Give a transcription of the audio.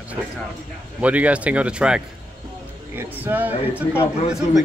What do you guys think of the track? It's a little bit.